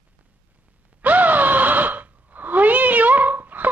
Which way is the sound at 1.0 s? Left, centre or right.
Right.